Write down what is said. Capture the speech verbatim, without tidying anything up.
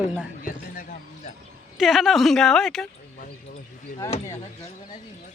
ના ત્યાંના ઊંઘ આવે કે.